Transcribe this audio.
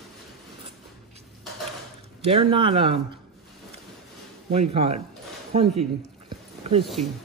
They're not, what do you call it? Crunchy, crispy.